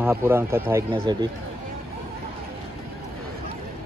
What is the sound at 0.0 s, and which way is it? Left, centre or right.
Speech, centre.